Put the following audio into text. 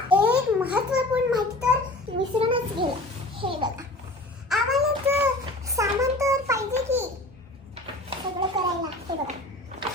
एक महत्वपूर्ण माहिती तर विसरूनच गेले. हे बघा, आम्हाला तर सामान तर पाहिजे की सगळं करायला. हे बघा.